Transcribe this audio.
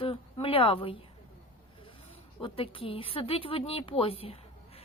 Млявий. От такий. Сидить в одній позі.